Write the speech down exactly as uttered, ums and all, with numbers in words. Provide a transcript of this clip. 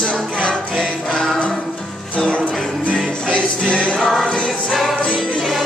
Silk cap they found. For when they placed it on his head, he began.